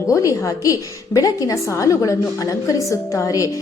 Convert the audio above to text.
ರಂಗೋಲಿ ಹಾಕಿ ಬೆಳಕಿನ ಸಾಲುಗಳನ್ನು ಅಲಂಕರಿಸುತ್ತಾರೆ.